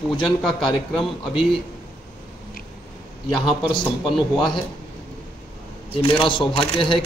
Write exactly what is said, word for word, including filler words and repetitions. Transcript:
पूजन का कार्यक्रम अभी यहाँ पर संपन्न हुआ है। ये मेरा सौभाग्य है।